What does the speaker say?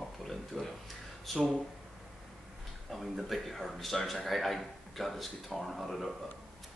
Put into it. So, I mean, the bit you heard in the sound check, I got this guitar and had it.